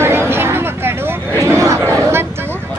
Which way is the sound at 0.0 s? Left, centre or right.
Right.